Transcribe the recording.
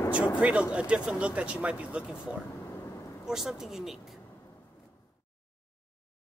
To create a different look that you might be looking for, or something unique.